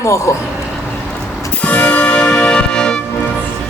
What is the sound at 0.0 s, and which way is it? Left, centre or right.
Speech, left.